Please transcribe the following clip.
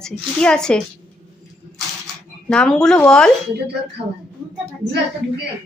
কি কি আছে নামগুলো বল।